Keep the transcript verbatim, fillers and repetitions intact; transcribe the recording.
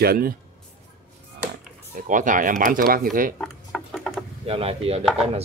Chuyển. Để có tải em bán cho các bác như thế. Em này thì được cái là.